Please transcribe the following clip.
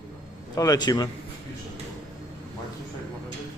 To lecimy. Łańcuszek może być?